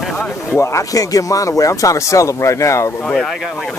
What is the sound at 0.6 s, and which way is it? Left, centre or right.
Speech, left.